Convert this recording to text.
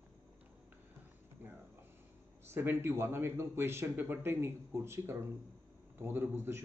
71। আমি একদম কোয়েশ্চেন পেপারটাই নিয়ে করছি, কারণ তোমাদেরও বুঝতে।